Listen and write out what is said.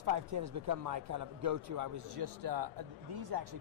510 has become my kind of go-to. I was just, these actually.